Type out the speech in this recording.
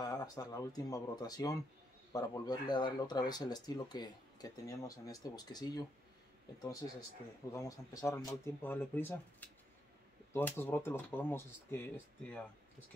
Hasta la última brotación para volverle a darle otra vez el estilo que teníamos en este bosquecillo. Entonces, pues vamos a empezar al mal tiempo, darle prisa. Todos estos brotes los podemos